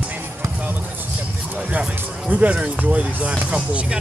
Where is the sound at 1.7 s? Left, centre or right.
Right.